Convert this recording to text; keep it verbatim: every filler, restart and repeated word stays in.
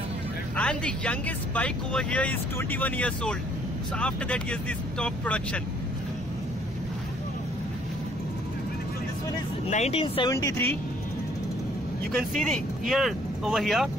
And the youngest bike over here is twenty-one years old. So after that, yes, this top production. So this one is nineteen seventy-three. You can see the year over here.